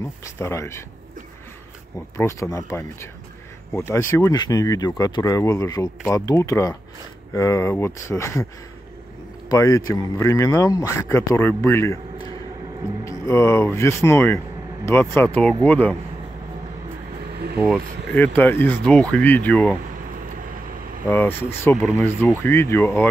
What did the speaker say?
Ну, постараюсь. Вот, просто на память. Вот. А сегодняшнее видео, которое я выложил под утро, вот по этим временам, которые были весной 2020 года, вот, это из двух видео, собрано из двух видео.